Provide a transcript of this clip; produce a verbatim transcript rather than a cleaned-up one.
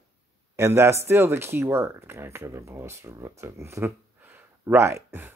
And that's still the key word. I could have molested, but didn't. Right.